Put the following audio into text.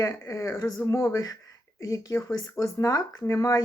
Розумових якихось ознак, немає.